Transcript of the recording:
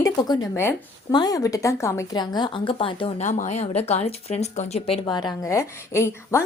இந்த பக்கம் நம்ம மாயா விட்டு தான் காமிக்கிறாங்க. அங்கே பார்த்தோன்னா மாயாவோட காலேஜ் ஃப்ரெண்ட்ஸ் கொஞ்சம் பேர் வராங்க. ஏய் வா.